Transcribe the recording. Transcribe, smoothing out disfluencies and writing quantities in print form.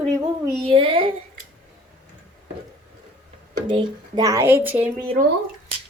그리고 위에 나의 재미로.